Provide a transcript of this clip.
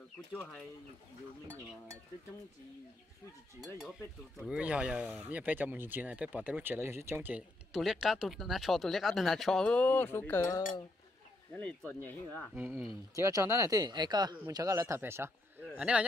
Yog peb cov mus ncig ncig no peb pom tej lub tsev los yog coob coob ces tus liab qab tus hnav tsho, tus liab qab tus hnav tsho, hlub kawg. Ces ua tsaug ntau na tij, es koj mus nrog koj lawv tham pem saud. Nej.